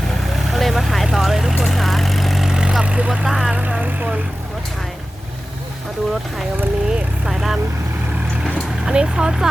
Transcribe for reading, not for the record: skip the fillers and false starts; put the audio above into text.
ก็เลยมาถ่ายต่อเลยทุกคนค่ะ กับคูโบต้านะคะทุกคนรถไถ มาดูรถไถกันวันนี้สายดัน อันนี้เขาจะ